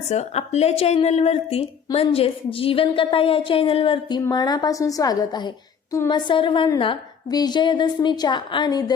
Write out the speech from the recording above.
आपल्या चॅनलवरती म्हणजेच जीवनकथा या चॅनलवरती मनापासून स्वागत आहे. तुम्हा सर्वांना विजयादशमीच्या आणि.